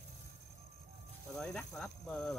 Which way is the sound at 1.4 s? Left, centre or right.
Centre.